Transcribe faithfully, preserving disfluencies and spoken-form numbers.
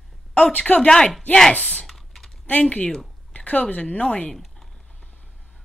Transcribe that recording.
Oh, Jacob died! Yes! Thank you. Jacob is annoying.